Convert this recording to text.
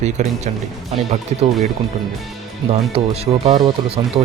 స్వీకరించండి అని భక్తితో వేడుకుంటుంది. దాంతో శివపార్వతులు.